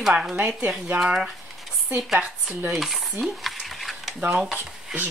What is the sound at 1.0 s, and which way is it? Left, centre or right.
Speech, centre.